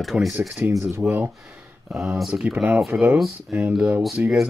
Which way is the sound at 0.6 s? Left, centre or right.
Right.